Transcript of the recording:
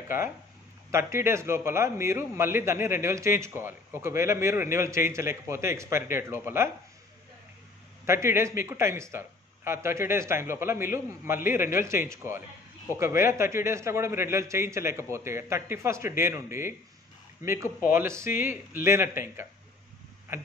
30 days లోపల మీరు మళ్ళీ దాన్ని రెన్యువల్ చేయించుకోవాలి. ఒకవేళ మీరు రెన్యువల్ చేయించలేకపోతే ఎక్స్పైరీ డేట్ లోపల 30 డేస్ మీకు టైం ఇస్తారు. ఆ 30 డేస్ టైం లోపల మీరు మళ్ళీ రెన్యువల్ చేయించుకోవాలి. ఒకవేళ 30 డేస్లో కూడా మీరు రెన్యువల్ చేయించలేకపోతే 31st day నుండి మీకు పాలసీ లేనట్టే ఇంకా.